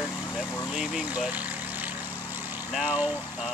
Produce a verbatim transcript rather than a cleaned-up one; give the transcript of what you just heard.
That we're leaving, but now. Uh,